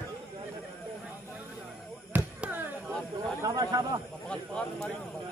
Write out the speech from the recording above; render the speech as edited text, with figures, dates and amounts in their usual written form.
شاباش، شاباش۔